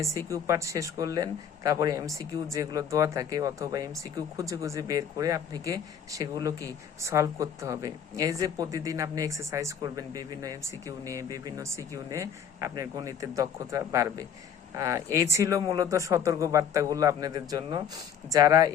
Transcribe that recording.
CQ part শেষ করলেন, তারপরে এমসিকিউ যেগুলো দেওয়া থাকে অথবা এমসিকিউ খুঁজে খুঁজে বের করে আপনাকে সেগুলো কি সলভ করতে হবে। এই যে প্রতিদিন আপনি এক্সারসাইজ করবেন বিভিন্ন এমসিকিউ নিয়ে, বিভিন্ন সিকিউ নিয়ে, আপনার গণিতের দক্ষতা বাড়বে। এই ছিল মূলত সতর্ক বার্তাগুলো আপনাদের জন্য। যারা